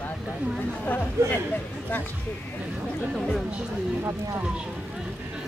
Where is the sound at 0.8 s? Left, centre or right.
Left.